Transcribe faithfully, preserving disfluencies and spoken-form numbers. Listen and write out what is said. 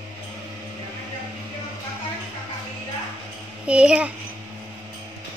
Iya.